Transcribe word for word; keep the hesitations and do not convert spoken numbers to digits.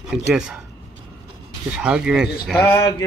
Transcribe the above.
And just, just hug your edges, Just guys. hug your